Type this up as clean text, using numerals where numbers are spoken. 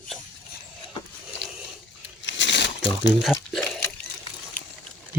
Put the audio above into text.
ดอกหนึ่งครับ